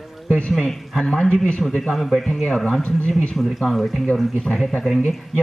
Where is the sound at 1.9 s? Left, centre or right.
Centre.